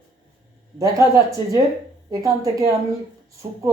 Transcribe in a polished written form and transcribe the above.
দেখা যাচ্ছে যে এখান থেকে আমি শুক্র।